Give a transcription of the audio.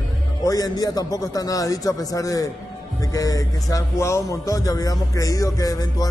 Hoy en día tampoco está nada dicho, a pesar de que se han jugado un montón, ya hubiéramos creído que eventualmente.